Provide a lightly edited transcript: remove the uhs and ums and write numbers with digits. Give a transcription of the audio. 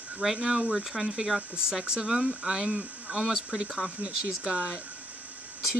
Right now we're trying to figure out the sex of them. I'm almost pretty confident she's got two.